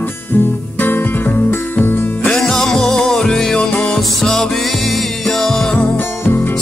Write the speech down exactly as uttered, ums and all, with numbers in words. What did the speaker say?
En amor yo no sabía.